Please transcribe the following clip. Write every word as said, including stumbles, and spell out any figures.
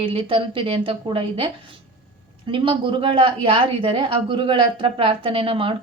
ಇಲ್ಲಿ ತಲುಪಿದೆ ಅಂತ ಕೂಡ ಇದೆ. ನಿಮ್ಮ ಗುರುಗಳ ಯಾರಿದ್ದಾರೆ, ಆ ಗುರುಗಳ ಹತ್ರ ಪ್ರಾರ್ಥನೆನ.